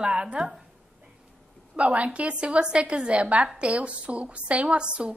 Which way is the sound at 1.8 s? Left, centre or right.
Right.